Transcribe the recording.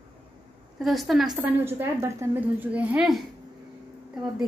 तो दोस्तों नाश्ता पानी हो चुका है, बर्तन भी धुल चुके हैं। तब अब।